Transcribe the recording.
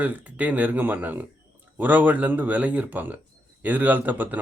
கிட்டே நெருங்க மாட்டாங்க. உறவுகள்லேருந்து விலகி இருப்பாங்க. எதிர்காலத்தை பற்றின.